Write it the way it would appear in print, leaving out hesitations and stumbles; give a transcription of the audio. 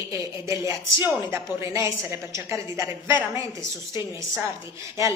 E delle azioni da porre in essere per cercare di dare veramente sostegno ai sardi e alle